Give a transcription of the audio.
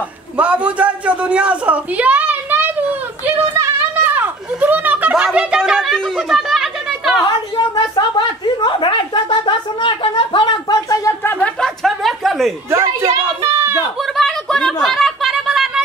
बाबू जाइ छौ दुनिया से। ये नहीं गिरू ना आना उतरू ना ओकर बाबू कथी जता कुछ भए जेतै त। कहलियौ ने 3.25 भए जेतै त 10 के नहि फरक पड़तै, एकटा बेटा छेबे केलै। जाइ छौ बाबू। बुढ़बा के कोनो फरक पड़े वाला।